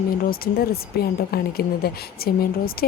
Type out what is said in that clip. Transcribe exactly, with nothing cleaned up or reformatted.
ചെമ്മീൻ റോസ്റ്റിന്റെ റെസിപ്പിയാണ് കേട്ടോ കാണിക്കുന്നത്. ചെമ്മീൻ റോസ്റ്റ്.